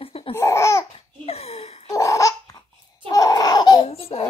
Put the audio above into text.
That's so